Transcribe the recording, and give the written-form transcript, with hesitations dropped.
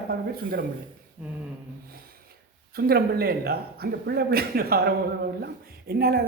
அப்பா பேர் சுந்தரம் பிள்ளை. சுந்தரம் பிள்ளை என்றால் அந்த பிள்ளை பிள்ளை வர எல்லாம் என்னால்.